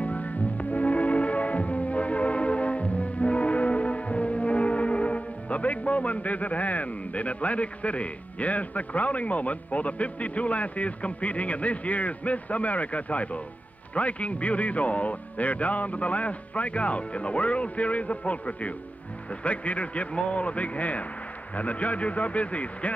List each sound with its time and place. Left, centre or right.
0.0 s music: left
13.9 s speech: left